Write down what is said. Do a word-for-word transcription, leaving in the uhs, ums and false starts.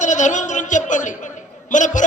ధర్మం గురించి చెప్పండి. మన.